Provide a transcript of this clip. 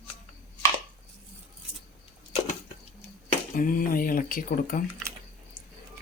നന്നായി ഇളക്കി കൊടുക്കാം.